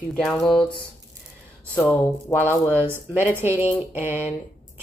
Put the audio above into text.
Few downloads. So while I was meditating and